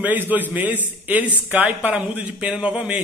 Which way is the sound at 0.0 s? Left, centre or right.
Right.